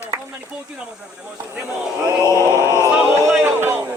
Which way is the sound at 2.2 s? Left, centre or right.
Left.